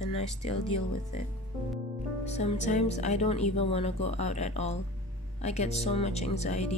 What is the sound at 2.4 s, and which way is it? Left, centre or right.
Speech, left.